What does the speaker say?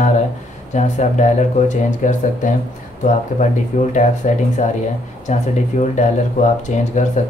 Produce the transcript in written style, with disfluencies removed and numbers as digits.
आ रहा है जहाँ से आप डायलर को चेंज कर सकते हैं। तो आपके पास default app settings आ रही है जहाँ से डिफ़ॉल्ट डायलर को आप चेंज कर सकते।